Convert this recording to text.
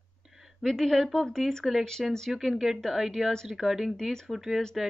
With the help of these collections, you can get the ideas regarding these footwears that